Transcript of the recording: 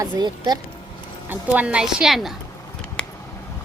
माझं एकतर आणि तोंड नाही शान.